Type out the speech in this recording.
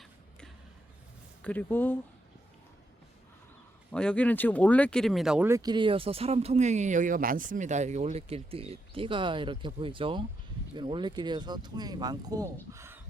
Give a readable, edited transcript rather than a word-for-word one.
그리고 여기는 지금 올레길입니다. 올레길이어서 사람 통행이 여기가 많습니다. 여기 올레길 띠가 이렇게 보이죠? 이건 올레길이어서 통행이 많고,